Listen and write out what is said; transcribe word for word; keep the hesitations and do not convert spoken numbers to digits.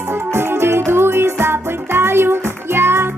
Підійду і запитаю, як.